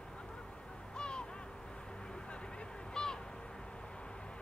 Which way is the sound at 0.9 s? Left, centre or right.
Left.